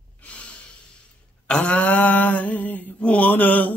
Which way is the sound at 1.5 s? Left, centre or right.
Centre.